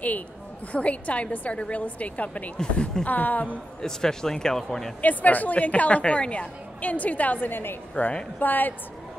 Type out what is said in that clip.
Great time to start a real estate company. Especially in California. Especially in California in 2008. Right. But